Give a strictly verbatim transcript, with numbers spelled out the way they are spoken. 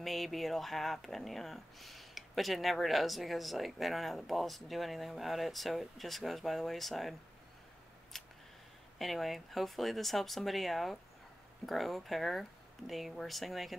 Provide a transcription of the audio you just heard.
Maybe it'll happen, you know. Which it never does because, like, they don't have the balls to do anything about it, so it just goes by the wayside. Anyway, hopefully this helps somebody out. Grow a pair. The worst thing they can